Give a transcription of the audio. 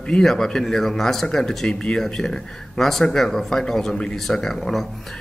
ပြေးတာဘာဖြစ်နေလဲဆိုတော့5စက္ကန့်တစ်ချိန်ပြေးတာဖြစ်နေ။5စက္ကန့်ဆို5000 millisecond ပေါ့နော်။